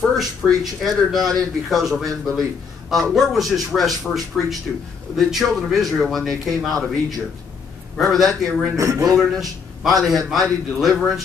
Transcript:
First preached entered not in because of unbelief. Where was this rest first preached to? The children of Israel when they came out of Egypt. Remember that? They were in the wilderness. They had mighty deliverance.